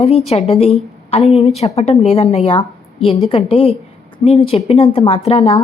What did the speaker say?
అవి చెడ్డది అని నేను చెప్పటం లేదన్నయ్యా. ఎందుకంటే నేను చెప్పినంత మాత్రాన.